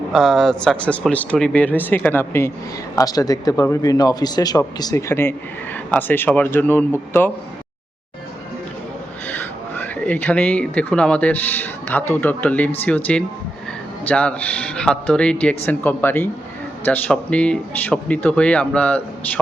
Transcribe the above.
Successful story বের হয়েছে। এখানে আপনি আসলে দেখতে পারবেন বিভিন্ন অফিসে সব কিছু এখানে আছে, সবার জন্য উন্মুক্ত। এখানেই দেখুন আমাদের ধাতু ডক্টর লিম সিওজিন, যার হাত ধরেই ডিএক্সএন কোম্পানি, যার স্বপ্নিত হয়ে আমরা।